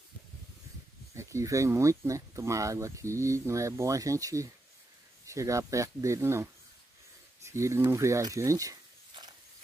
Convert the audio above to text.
Aqui vem muito, né? Tomar água aqui. Não é bom a gente chegar perto dele, não. Se ele não vê a gente.